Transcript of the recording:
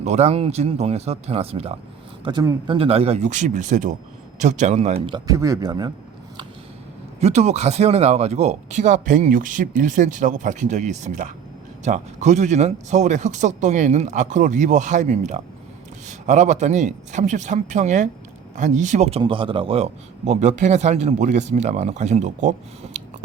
노량진동에서 태어났습니다. 그러니까 지금 현재 나이가 61세죠. 적지 않은 나이입니다. 피부에 비하면. 유튜브 가세연에 나와가지고 키가 161cm라고 밝힌 적이 있습니다. 자, 거주지는 서울의 흑석동에 있는 아크로 리버 하임입니다. 알아봤더니 33평에 한 20억 정도 하더라고요. 뭐 몇 평에 사는지는 모르겠습니다만 관심도 없고.